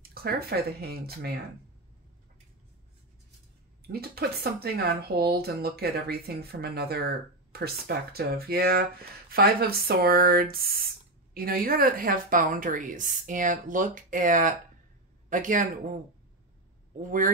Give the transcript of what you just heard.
Clarify the Hanged Man. You need to put something on hold and look at everything from another perspective. Yeah, Five of Swords. You know, you got to have boundaries and look at, again, where